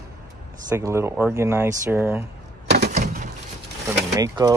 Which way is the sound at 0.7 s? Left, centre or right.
Centre.